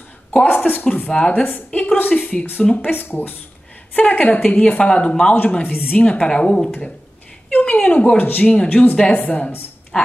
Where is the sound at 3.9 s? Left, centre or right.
Left.